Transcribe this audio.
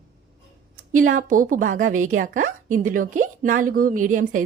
ఇలా పోపు బాగా వేగాక ఇందులోకి 4 మీడియం సైజు